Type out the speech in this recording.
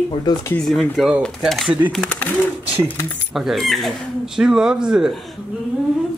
Where'd those keys even go, Cassidy? Jeez. Okay, she loves it.